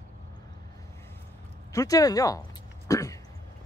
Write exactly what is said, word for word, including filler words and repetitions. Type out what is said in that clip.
둘째는요.